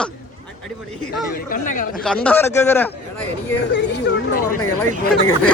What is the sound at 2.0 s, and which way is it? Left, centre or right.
Speech, centre.